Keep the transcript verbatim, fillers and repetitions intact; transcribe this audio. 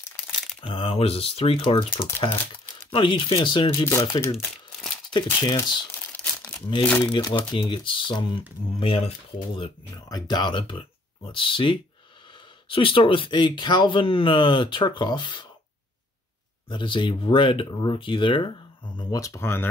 Uh, what is this? Three cards per pack. I'm not a huge fan of Synergy, but I figured let's take a chance. Maybe we can get lucky and get some mammoth pull that, you know, I doubt it, but let's see. So we start with a Calvin uh, Thurkauf. That is a red rookie there. I don't know what's behind there.